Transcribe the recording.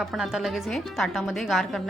आपण आता लगेच हे ताटामध्ये गार करण्यासाठी.